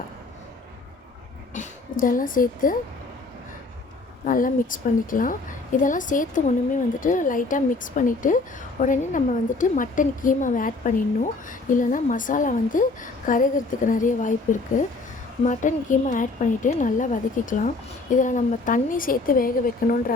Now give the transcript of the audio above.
இதெல்லாம் சேர்த்து நல்லா மிக்ஸ் பண்ணிக்கலாம். இதெல்லாம் சேர்த்து ஒன்றுமே வந்துட்டு லைட்டாக மிக்ஸ் பண்ணிவிட்டு உடனே நம்ம வந்துட்டு மட்டன் கீமாவை ஆட் பண்ணிடணும். இல்லைன்னா மசாலா வந்து கருகிறதுக்கு நிறைய வாய்ப்பு இருக்குது. மட்டன் கீமா ஆட் பண்ணிவிட்டு நல்லா வதக்கிக்கலாம். இதில் நம்ம தண்ணி சேர்த்து வேக வைக்கணுன்ற.